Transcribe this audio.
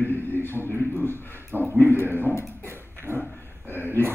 Des élections de 2012. Donc oui, vous avez raison. Hein, les